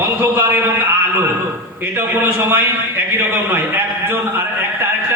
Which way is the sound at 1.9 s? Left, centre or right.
Right.